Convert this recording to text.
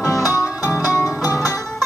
(no speech)